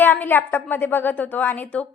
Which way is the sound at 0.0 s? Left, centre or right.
Left.